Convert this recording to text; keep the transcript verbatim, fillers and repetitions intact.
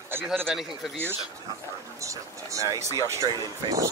Have you heard of anything for views? No, he's the Australian famous.